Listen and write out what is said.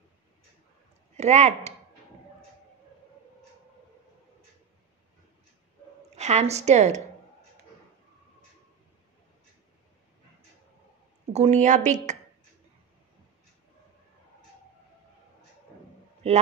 Rat, hamster, guinea pig.